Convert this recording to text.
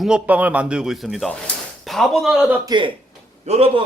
붕어빵을 만들고 있습니다. 바보나라답게 여러분.